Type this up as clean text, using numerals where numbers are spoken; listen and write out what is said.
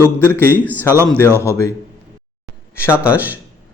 লোকদেরকেই সালাম দেওয়া হবে। 27।